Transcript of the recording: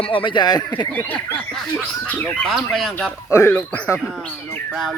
อ๋อไม่ใช่ ลูกปั๊มก็ยังครับ เอ้ยลูกปั๊ม ลูกเปล่า